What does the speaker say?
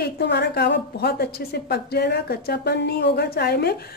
एक तो हमारा कहवा बहुत अच्छे से पक जाएगा, कच्चापन नहीं होगा चाय में।